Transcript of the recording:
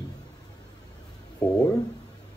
4.